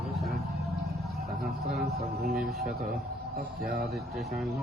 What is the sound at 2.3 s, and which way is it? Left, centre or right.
Speech, centre.